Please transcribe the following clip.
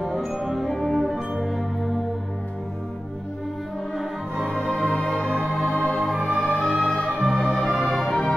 (no speech)